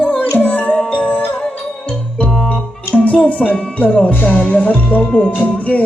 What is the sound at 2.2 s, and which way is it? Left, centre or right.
Music, centre.